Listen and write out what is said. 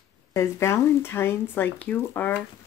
It says Valentine's like you are.